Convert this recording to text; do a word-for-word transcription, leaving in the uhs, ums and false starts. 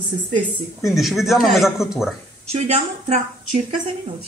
Se stessi. Quindi ci vediamo Ok. a metà cottura. Ci vediamo tra circa sei minuti.